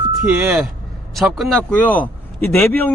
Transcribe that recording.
FT에 작업 끝났고요. 이 내비.